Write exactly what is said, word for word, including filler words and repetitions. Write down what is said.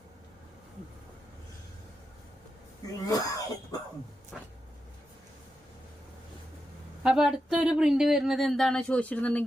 അപ്പൊ അടുത്തൊരു പ്രിന്റ് വരുന്നത് എന്താണ് ചോദിച്ചിരുന്നുണ്ടെങ്കിൽ.